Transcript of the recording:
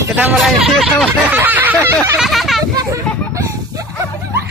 จะทำอะไรจะทำอะไร